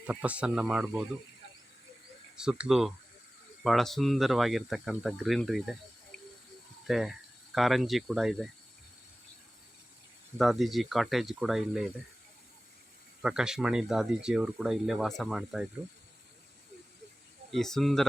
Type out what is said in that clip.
ತಪಸ್ಸನ್ನು ಮಾಡ್ಬೋದು. ಸುತ್ತಲೂ ಭಾಳ ಸುಂದರವಾಗಿರ್ತಕ್ಕಂಥ ಗ್ರೀನ್ರಿ ಇದೆ. ಮತ್ತು ಕಾರಂಜಿ ಕೂಡ ಇದೆ. ದಾದೀಜಿ ಕಾಟೇಜ್ ಕೂಡ ಇಲ್ಲೇ ಇದೆ. ಪ್ರಕಾಶ್ ಮಣಿ ದಾದೀಜಿಯವರು ಕೂಡ ಇಲ್ಲೇ ವಾಸ ಮಾಡ್ತಾಯಿದ್ರು. ಈ ಸುಂದರ.